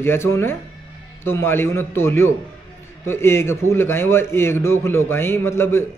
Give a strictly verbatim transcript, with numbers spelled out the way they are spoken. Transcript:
जाछो उन्हें तो माली उन्हें तोलियो तो एक फूल काई वह एक डोखलो काई मतलब।